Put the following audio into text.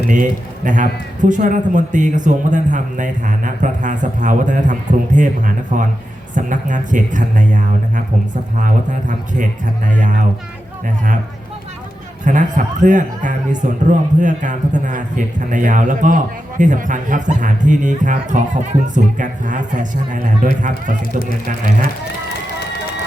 นี้นะครับ ผู้ช่วยรัฐมนตรีกระทรวงวัฒนธรรมในฐานะประธานสภาวัฒนธรรมกรุงเทพมหานครสำนักงานเขตคันนายาวนะครับ ผมสภาวัฒนธรรมเขตคันนายาวนะครับ คณะขับเคลื่อนการมีส่วนร่วมเพื่อการพัฒนาเขตคันนายาว แล้วก็ที่สำคัญครับสถานที่นี้ครับ ขอขอบคุณศูนย์การค้าแฟชั่นไอแลนด์ด้วยครับ ขอเสียงตบมือดังหน่อยฮะ